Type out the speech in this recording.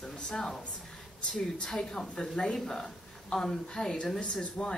Themselves to take up the labour unpaid, and this is why.